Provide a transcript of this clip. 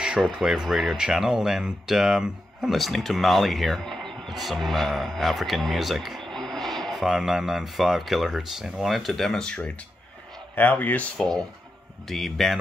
Shortwave radio channel, and I'm listening to Mali here with some African music, 5995 kilohertz, and wanted to demonstrate how useful the